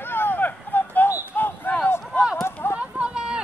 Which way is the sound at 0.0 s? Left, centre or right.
Left.